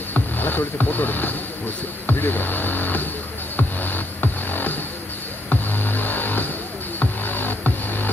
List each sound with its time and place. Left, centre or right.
0.1 s speech: left
3.5 s music: left